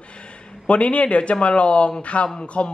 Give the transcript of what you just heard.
วันนี้เนี่ยเดี๋ยวจะมาลองทำคอม